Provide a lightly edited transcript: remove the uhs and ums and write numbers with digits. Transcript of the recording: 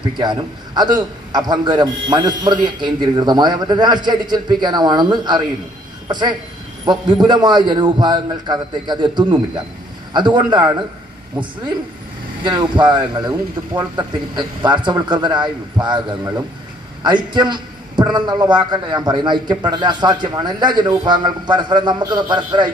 പ്പിക്കാനും അത് അഭങ്കരം മനുസ്മൃതിയെ കേന്ദ്രീകൃതമായ അവരുടെ രാഷ്ട്രീയം അടിച്ചേൽപ്പിക്കാനുമാണെന്ന് അറിയുന്നു. പക്ഷേ വിപുലമായ ജനവിഭാഗങ്ങൾക്കകത്തേക്ക് അത് എത്തുന്നുമില്ല. അതുകൊണ്ടാണ് മുസ്ലിം ജനവിഭാഗങ്ങളും ഇതുപോലത്തെ പാർശ്വവൽകൃതരായ വിഭാഗങ്ങളും ഐക്യപ്പെടണം എന്നുള്ള വാക്കല്ല ഞാൻ പറയുന്നത്. ഐക്യപ്പെടൽ അസാധ്യമാണ്. എല്ലാ ജനവിഭാഗങ്ങൾക്കും പരസ്പരം നമുക്ക് പരസ്പരം.